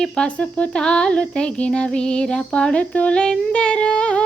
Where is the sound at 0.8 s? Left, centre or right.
Left.